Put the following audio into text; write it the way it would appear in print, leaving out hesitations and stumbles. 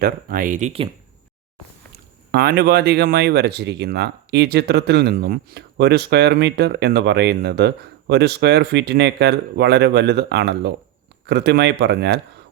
ആയിരിക്കും. ആനുപാതികമായി വരച്ചിരിക്കുന്ന ഈ ചിത്രത്തിൽ നിന്നും ഒരു സ്ക്വയർ മീറ്റർ എന്ന് പറയുന്നത് ഒരു സ്ക്വയർ ഫീറ്റിനേക്കാൾ വളരെ വലുത് ആണല്ലോ. കൃത്യമായി പറഞ്ഞാൽ